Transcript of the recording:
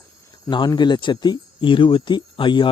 4,25,000.